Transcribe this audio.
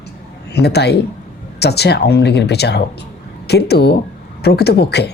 নেতাই চাচ্ছে আওয়ামী লীগের বিচার হোক, কিন্তু প্রকৃতপক্ষে।